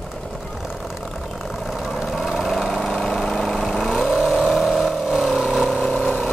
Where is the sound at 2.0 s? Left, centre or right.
Centre.